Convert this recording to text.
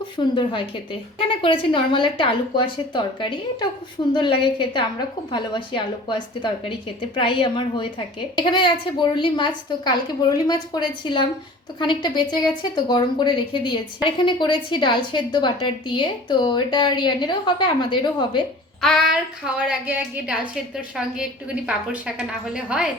খুব সুন্দর হয় খেতে। এখানে করেছি নর্মাল একটা আলু কোয়াশের তরকারি, এটাও খুব সুন্দর লাগে খেতে, আমরা খুব ভালোবাসি আলু কোয়াশ দিয়ে তরকারি খেতে, প্রায়ই আমার হয়ে থাকে। এখানে আছে বরুলি মাছ, তো কালকে বরুলি মাছ করেছিলাম, তো খানিকটা বেঁচে গেছে, তো গরম করে রেখে দিয়েছি। আর এখানে করেছি ডাল সেদ্ধ বাটার দিয়ে, তো এটা রিয়ানেরও হবে আমাদেরও হবে। আর খাওয়ার আগে আগে ডাল সেদ্ধর সঙ্গে একটুখানি পাঁপড় শাঁখা না হলে হয়।